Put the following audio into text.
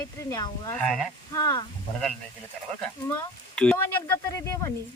मैत्रीण आहे अहो असं. हा ना? हा. बरं झालं नाही दिलं त्याला बरं का. मग जेवण एकदा तरी दे म्हणे.